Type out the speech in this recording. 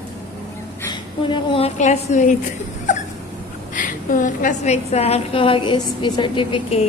Muna ako mga classmate. Mga classmates sa ako SP certificate.